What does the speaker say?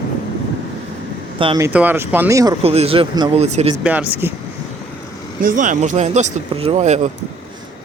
Там мій товариш пан Ігор колись жив на вулиці Різьбярській. Не знаю, можливо, він досі тут проживає, але.